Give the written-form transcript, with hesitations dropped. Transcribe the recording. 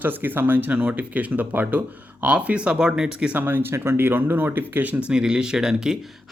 సంబంధించిన నోటిఫికేషన్తో పాటు ఆఫీస్ సబార్డినేట్స్కి సంబంధించినటువంటి ఈ రెండు నోటిఫికేషన్స్ని రిలీజ్ చేయడానికి.